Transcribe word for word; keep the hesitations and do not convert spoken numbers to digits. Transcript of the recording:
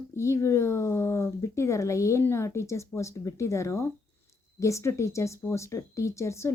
ಈ ಬಿಟ್ಟಿದ್ದಾರಲ್ಲ, ಏನು teachers post ಬಿಟ್ಟಿದ್ದಾರೋ, guest teachers post, teachers.